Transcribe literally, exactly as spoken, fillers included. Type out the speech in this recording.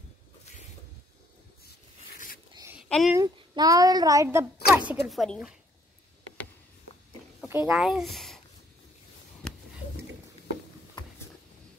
And now I will ride the bicycle for you. Okay guys.